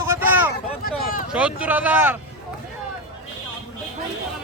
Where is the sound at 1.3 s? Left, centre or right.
Centre.